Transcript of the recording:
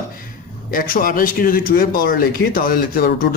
128কে যদি 2 এর পাওয়ার লিখি তাহলে লিখতে পারবো 2 টু।